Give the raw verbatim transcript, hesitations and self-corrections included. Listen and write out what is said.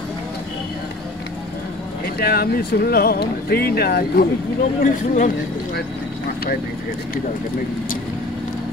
এটা আমি শুনলাম তিন আর দুই। দু নম্বরই শুনলাম। কি দরকার নাকি?